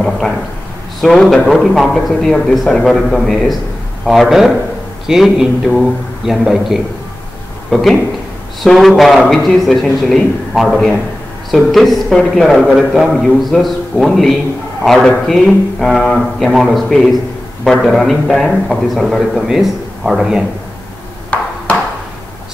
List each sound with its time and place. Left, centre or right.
1.0 s a man's voice: centre
12.5 s a man's voice: centre
21.3 s ping: centre